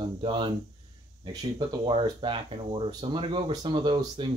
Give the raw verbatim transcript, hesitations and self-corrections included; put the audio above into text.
Undone. Make sure you put the wires back in order. So I'm gonna go over some of those things.